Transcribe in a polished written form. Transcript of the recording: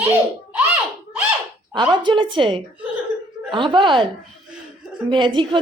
আবার জ্বলেছে, আবার ম্যাজিক।